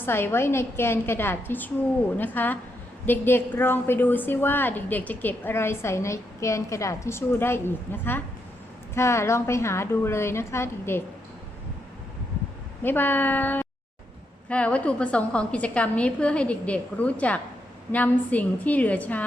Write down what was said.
ใส่ไว้ในแกนกระดาษทิชชู่นะคะ เด็กๆลองไปดูซิว่าเด็กๆจะเก็บอะไรใส่ในแกนกระดาษทิชชู่ได้อีกนะคะ ค่ะลองไปหาดูเลยนะคะเด็กๆ บ๊ายบาย ค่ะวัตถุประสงค์ของกิจกรรมนี้เพื่อให้เด็กๆรู้จักนำสิ่งที่เหลือใช้